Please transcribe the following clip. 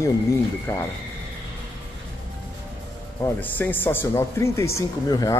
Lindo, cara. Olha, sensacional, 35 mil reais.